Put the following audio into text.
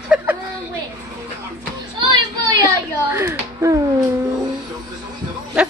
Wait. Oh, boy, I go.